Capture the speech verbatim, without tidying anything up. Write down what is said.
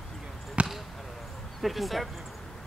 Fifteen ten.